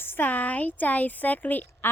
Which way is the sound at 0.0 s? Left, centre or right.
Left.